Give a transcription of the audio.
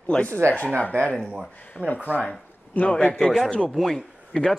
Like, this is actually not bad anymore. I mean, I'm crying. No, it got to a point. It got